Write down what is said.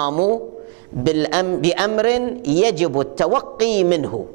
بأمر يجب التوقي منه.